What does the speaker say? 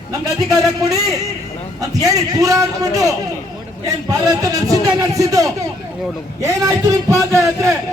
ನಮ್ಗೆ ಅಧಿಕಾರ ಕೊಡಿ ಅಂತ ಹೇಳಿ ದೂರ ಹಾಕ್ಕೊಂಡು ಏನ್ ಪಾದಯಾತ್ರೆ ನಡೆಸಿದ್ದು? ಏನಾಯ್ತು ನಿಮ್ ಪಾದಯಾತ್ರೆ?